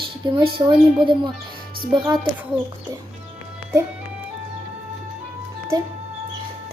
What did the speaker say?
Ми сьогодні будемо збирати фрукти. Ти? Ти?